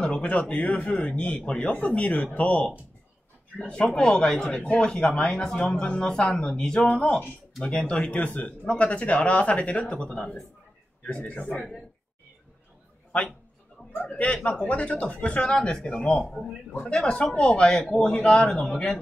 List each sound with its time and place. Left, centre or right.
0.2 s speech: left
4.5 s speech: left
4.7 s speech: centre; by 11.6 s left
13.9 s speech: left